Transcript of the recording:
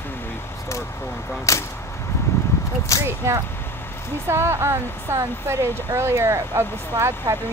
We start pouring concrete. That's great. Now, we saw some footage earlier of the slab prep, and